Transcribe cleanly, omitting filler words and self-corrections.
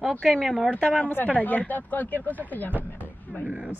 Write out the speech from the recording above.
Ok, mi amor, ahorita vamos para allá. Ahorita cualquier cosa te llamo, mi amor. Bye. No.